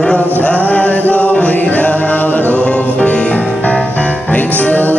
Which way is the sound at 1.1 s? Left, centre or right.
Left.